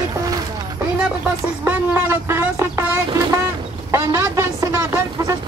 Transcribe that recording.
Είναι αποφασισμένη να ολοκληρώσει το έγκλημα ενάντια στους συναδέλφους σας.